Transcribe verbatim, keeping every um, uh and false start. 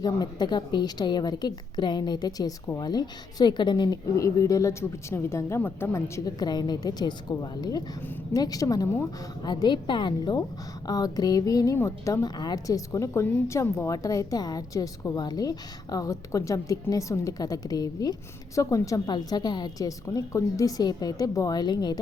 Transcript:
మెత్తగా పేస్ట్ అయ్యే వరకు గ్రైండ్ అయితే చేసుకోవాలి. సో ఇక్కడ నేను ఈ వీడియోలో చూపించిన విధంగా మొత్తం మంచిగా గ్రైండ్ అయితే చేసుకోవాలి. నెక్స్ట్ మనము అదే ప్యాన్లో గ్రేవీని మొత్తం యాడ్ చేసుకొని కొంచెం వాటర్ అయితే యాడ్ చేసుకోవాలి. కొంచెం థిక్నెస్ ఉంది కదా గ్రేవీ, సో కొంచెం పల్చగా యాడ్ చేసుకొని కొద్దిసేపు అయితే బాయిలింగ్ అయితే.